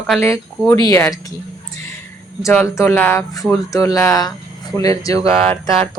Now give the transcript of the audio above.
সকালে করি আর কি, জল তোলা, ফুল তোলা, ফুলের জোগাড়, তারপর।